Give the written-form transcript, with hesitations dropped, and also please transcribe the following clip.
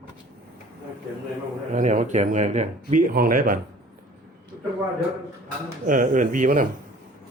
เขียนเลยมา แล้วเนี่ยว่าแก่เมื่อยเรื่องวิห้องไหนบัด จังว่าเดี๋ยวถาม เออเอิ้นวีมานำ